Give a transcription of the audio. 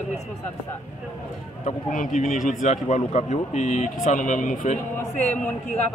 Responsab sa. Tankou pou moun ki vini jodi a ki pral Okap yo, e kisa nou menm nou fè? Nou se moun ki.